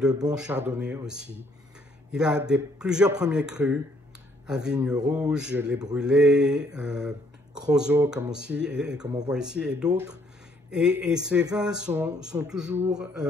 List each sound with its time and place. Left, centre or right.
0.3 s a man's voice: centre